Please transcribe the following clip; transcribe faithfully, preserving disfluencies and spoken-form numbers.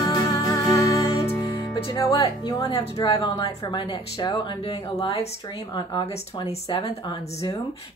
But you know what? You won't have to drive all night for my next show. I'm doing a live stream on August twenty-seventh on Zoom.